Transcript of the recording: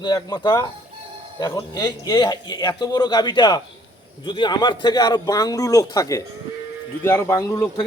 এক মাথা। এখন এই এই এত বড় গাবিটা যদি আমার থেকে আরো বাংলু লোক থাকে, যদি আরো বাংলু লোক থাকে।